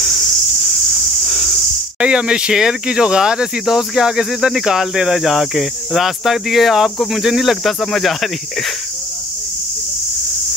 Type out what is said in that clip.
भाई हमें शेर की जो गार है सीधा उसके आगे सीधा निकाल देना जाके। रास्ता दिए आपको मुझे नहीं लगता समझ आ रही है।